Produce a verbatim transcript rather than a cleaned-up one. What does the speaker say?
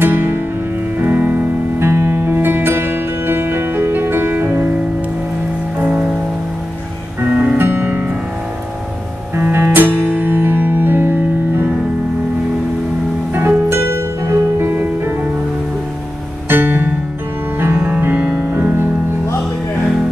Lovely man.